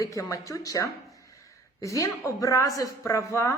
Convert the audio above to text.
Дике Матюча, він образив права.